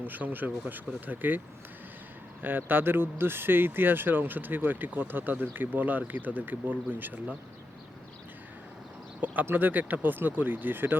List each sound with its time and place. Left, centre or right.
0.0 s speech: right
2.4 s speech: right
9.2 s speech: right